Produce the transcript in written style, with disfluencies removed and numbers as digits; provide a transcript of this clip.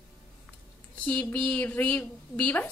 Vivas.